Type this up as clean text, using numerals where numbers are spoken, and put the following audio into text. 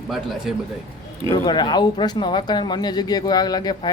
બાટલા છે બધા. બરોબર. આવું પ્રશ્ન વાંકાનેરમાં અન્ય જગ્યાએ કોઈ આગ લાગે?